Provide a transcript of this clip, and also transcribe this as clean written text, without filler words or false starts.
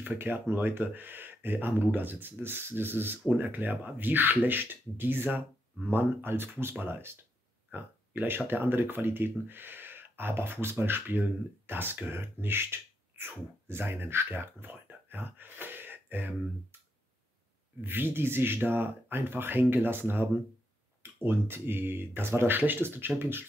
Verkehrten Leute am Ruder sitzen. Das ist unerklärbar, wie schlecht dieser Mann als Fußballer ist. Ja, vielleicht hat er andere Qualitäten, aber Fußball spielen, das gehört nicht zu seinen Stärken, Freunde. Ja. Wie die sich da einfach hängen gelassen haben. Und das war das schlechteste Champions